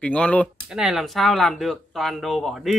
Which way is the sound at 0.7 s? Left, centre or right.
Centre.